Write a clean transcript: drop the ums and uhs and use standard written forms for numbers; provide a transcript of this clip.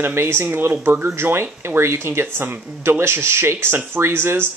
An amazing little burger joint where you can get some delicious shakes and freezes.